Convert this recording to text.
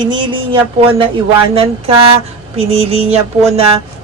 Pinili niya po na iwanan ka, pinili niya po na